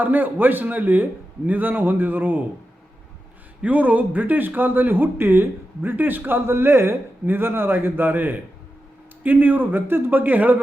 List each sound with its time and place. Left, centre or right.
0.0 s speech: right
3.6 s speech: right